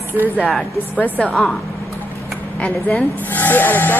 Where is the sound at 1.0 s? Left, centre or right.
Left.